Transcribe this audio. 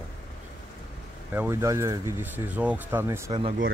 Evo i dalje vidi se iz ovog stana i sve na gore.